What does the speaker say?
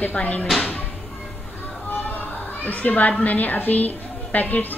पानी में। उसके बाद मैंने अभी पैकेट्स।